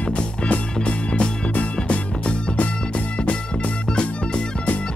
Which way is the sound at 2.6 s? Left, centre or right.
Left.